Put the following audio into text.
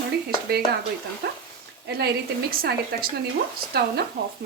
ನೋಡಿ ಎಷ್ಟು ಬೇಗ ಆಗೋಯ್ತಂತ. ಎಲ್ಲ ಈ ರೀತಿ ಮಿಕ್ಸ್ ಆಗಿದ ತಕ್ಷಣ ನೀವು ಸ್ಟವ್ನ ಆಫ್.